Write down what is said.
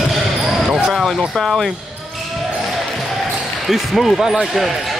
Don't foul him, don't foul him. He's smooth. I like him.